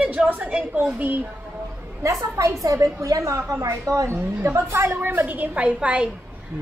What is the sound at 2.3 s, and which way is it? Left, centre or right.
A woman's voice, right.